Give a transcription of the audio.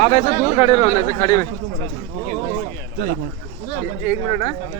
आप ऐसे दूर खड़े रहो ना, ऐसे खड़े हुए। एक मिनट है।